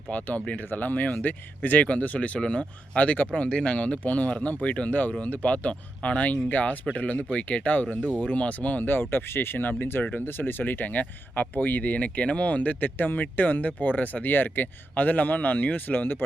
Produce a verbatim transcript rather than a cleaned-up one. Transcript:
பார்த்தோம் அப்படின்றதெல்லாமே வந்து விஜய்க்கு வந்து சொல்லி சொல்லணும். அதுக்கப்புறம் வந்து நாங்கள் வந்து போன வாரம் தான் போயிட்டு வந்து அவர் வந்து பார்த்தோம். ஆனால் இங்கே ஹாஸ்பிட்டலில் வந்து போய் கேட்டால் அவர் வந்து ஒரு மாதமாக வந்து out of station அப்படின்னு சொல்லிட்டு வந்து சொல்லி சொல்லிட்டாங்க. அப்போது இது எனக்கு என்னமோ வந்து திட்டமிட்டு வந்து போடுற சதியாக இருக்குது. அதுவும் இல்லாமல் நான் நியூஸில் வந்து.